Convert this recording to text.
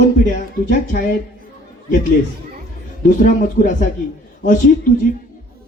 दोन पिढ्या तुझ्या छायेत घेतलेस. दुसरा मजकूर असा की अशीच तुझी.